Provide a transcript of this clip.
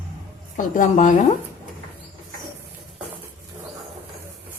కలుపుదాం బాగా.